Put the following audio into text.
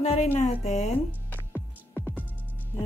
Na rin natin.